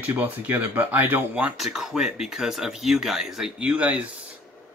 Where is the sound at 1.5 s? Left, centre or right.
Centre.